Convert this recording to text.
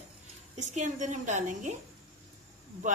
इसके अंदर हम डालेंगे।